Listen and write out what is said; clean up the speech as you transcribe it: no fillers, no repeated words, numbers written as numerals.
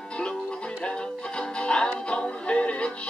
Blow it out. I'm gonna let it.